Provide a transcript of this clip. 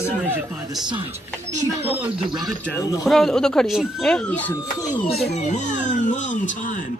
Fascinated by the sight, she followed the rabbit down the hole. थोड़ा उधर खड़ी हो। She falls and falls for a long, long time.